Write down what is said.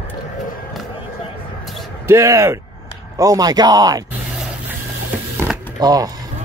Dude! Oh my God! Oh.